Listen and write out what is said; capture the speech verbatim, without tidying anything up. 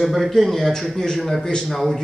Изобретение, а чуть ниже написано.